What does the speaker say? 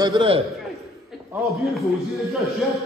Over there. Oh, beautiful. Is the address, yeah?